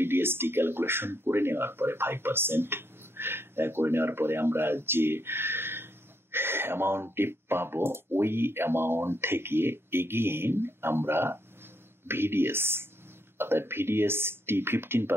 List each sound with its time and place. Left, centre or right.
0.0 s speech: right